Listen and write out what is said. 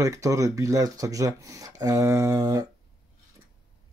Projektory bilet, także.